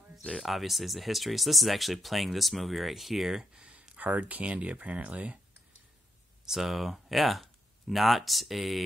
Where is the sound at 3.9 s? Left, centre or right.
Right.